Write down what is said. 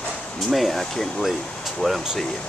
Man, I can't believe what I'm seeing.